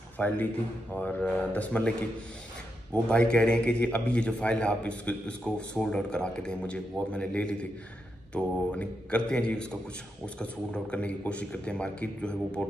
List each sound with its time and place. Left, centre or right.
0.2 s a man's voice: left